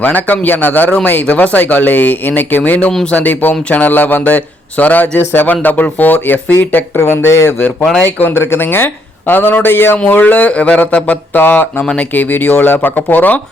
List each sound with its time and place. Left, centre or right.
0.0 s speech: left
7.0 s speech: left
8.0 s speech: left
10.2 s speech: left
11.3 s speech: left